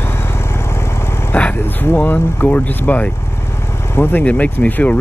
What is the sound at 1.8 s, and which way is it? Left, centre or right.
Speech, left.